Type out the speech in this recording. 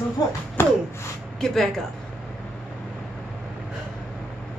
Boom. Get back up.